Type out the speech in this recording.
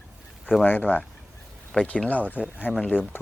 คือหมายถึงว่า ไปกินเหล้าเถอะให้มันลืมทุกข์